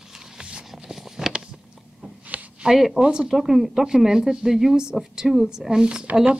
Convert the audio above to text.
I also documented the use of tools and a lot